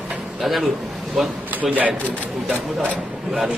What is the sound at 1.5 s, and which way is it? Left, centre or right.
Speech, right.